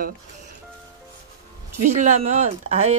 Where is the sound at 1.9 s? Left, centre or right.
Right.